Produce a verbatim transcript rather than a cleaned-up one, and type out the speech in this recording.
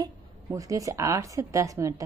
मुश्किल से आठ से दस मिनट तक।